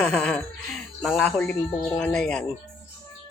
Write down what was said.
Mga huling bunga na yan.